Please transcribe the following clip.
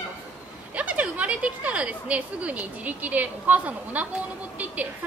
で、赤ちゃん生まれてきたらですね、すぐに自力でお母さんのお腹を登っていって。